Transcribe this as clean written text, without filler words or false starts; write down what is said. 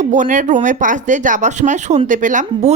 বোনের রুমে পাশ দিয়ে যাবার সময় শুনতে পেলাম।